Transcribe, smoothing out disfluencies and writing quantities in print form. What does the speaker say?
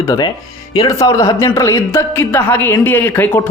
ಇದ್ದದೆ 2018ರಲ್ಲಿ ಇದ್ದಕ್ಕಿದ್ದ ಹಾಗೆ NDAಗೆ ಕೈಕೊಟ್ಟು.